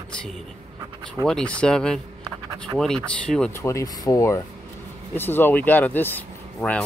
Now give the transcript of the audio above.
27, 22, and 24. This is all we got on this round.